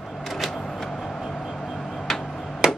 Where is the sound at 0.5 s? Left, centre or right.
Centre.